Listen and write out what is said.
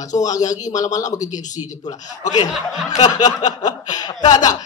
So hari-hari malam-malam makan KFC macam tu lah. Okey. Tak.